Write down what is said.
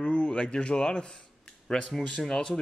Like there's a lot of Rasmussen also.